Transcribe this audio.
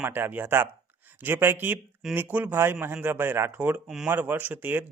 માટે આવ્યા હતા, જે પૈકી નિકુલભાઈ મહેન્દ્રભાઈ રાઠોડ, ઉંમર વર્ષ 13.